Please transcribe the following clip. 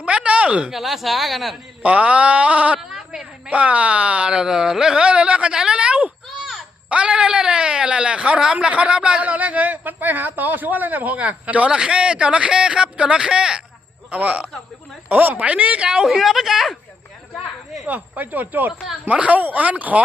เบ็ดเด้อ กะลาสากันนั่น ปาด ปาด เร็ว เฮ้ย เร็วๆ เข้าใจเร็วๆ เอา เร็วๆ เร็วๆ เร็วๆ เขาทำแล้ว เขาทำแล้ว เราเล่นเลย มันไปหาต่อชัวร์เลยเนี่ย พอกะ จระเข้ จระเข้ครับ จระเข้ เอาวะ โอ้ ไปนี่กะ เอาเหือไปกะ ไปโจดโจด มันเข้าหั้นขอ